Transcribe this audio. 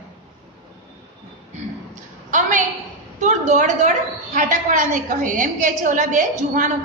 અમે તો દોડ દોડ ફાટકવાળાને કહે, એમ કે છે ઓલા બે જુવાનો.